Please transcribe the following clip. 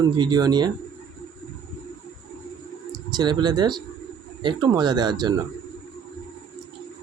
Video নিয়ে ছেলেপেলেদের একটু মজা দেওয়ার জন্য।